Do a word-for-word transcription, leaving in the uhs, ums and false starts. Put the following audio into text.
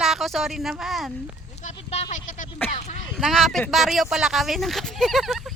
Ako, sorry naman. Yung kapitbahay, katabing bahay. Nangapit baryo pala kami ng kape.